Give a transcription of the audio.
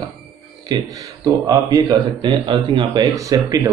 Okay, तो आप ये कह सकते हैं अर्थिंग आपका एक सेफ्टी।